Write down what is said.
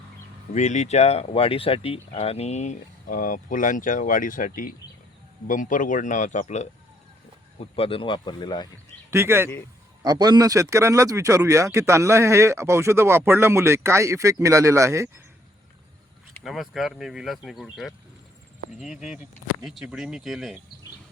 वेलीच्या वाढीसाठी आणि फुलांच्या वाढीसाठी बंपर गोल्ड नावाचं आपलं उत्पादन वापरलेलं आहे. ठीक आहे, आपण शेतकऱ्यांनाच विचारूया की त्यांना हे औषधं वापरल्यामुळे काय इफेक्ट मिळालेला आहे. नमस्कार, मी विलास निगुडकर. ही चिबडी मी केले.